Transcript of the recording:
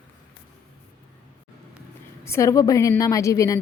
सर्व बहिणींना माझी विनंती.